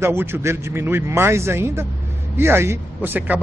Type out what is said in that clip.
Útil dele diminui mais ainda, e aí você acaba